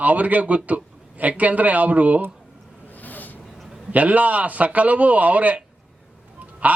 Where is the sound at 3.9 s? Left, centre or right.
Right.